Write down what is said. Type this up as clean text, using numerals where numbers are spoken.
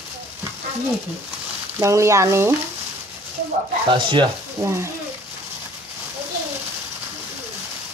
Iya iki. Ndang liyane. Tasya. Ya.